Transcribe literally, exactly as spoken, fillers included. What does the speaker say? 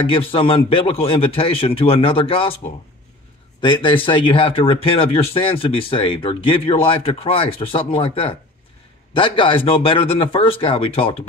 Gives some unbiblical invitation to another gospel. They, they say you have to repent of your sins to be saved, or give your life to Christ, or something like that. That guy's no better than the first guy we talked about.